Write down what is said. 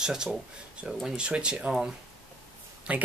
Subtle. So when you switch it on, it